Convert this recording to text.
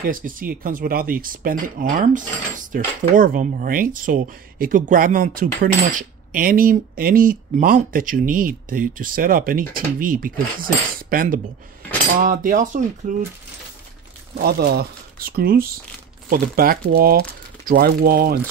You guys can see it comes with all the expanding arms. There's four of them, all right? So it could grab onto pretty much any mount that you need to set up any TV because it's expandable. They also include all the screws for the back wall, drywall, and